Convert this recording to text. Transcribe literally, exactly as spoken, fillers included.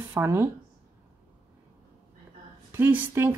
Funny. Please think.